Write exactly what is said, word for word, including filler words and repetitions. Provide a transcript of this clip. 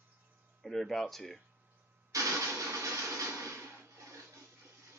Or they're about to.